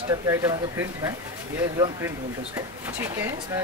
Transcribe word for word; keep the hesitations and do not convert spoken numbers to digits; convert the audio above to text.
Type के item है print में, ये रियॉन प्रिंट बोलते हैं इसको। ठीक है। इसमें।